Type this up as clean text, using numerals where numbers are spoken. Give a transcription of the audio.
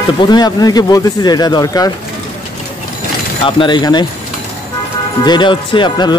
তো প্রথমে আপনাদেরকে বলতেছি যে এটা দরকার আপনার এখানে, যেটা হচ্ছে আপনার।